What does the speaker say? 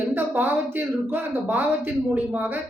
எந்த பாவத்தில் இருக்கோ அந்த பாவத்தின் மூலியமாக.